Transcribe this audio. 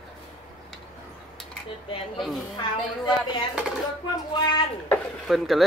เชฟแบนบ่กินข้าว เชฟแบนลดความอ้วน เพิ่นก็เล